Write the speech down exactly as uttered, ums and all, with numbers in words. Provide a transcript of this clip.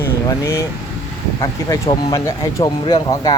วันนี้ ทำคลิปให้ชมมันให้ชมเรื่องของการ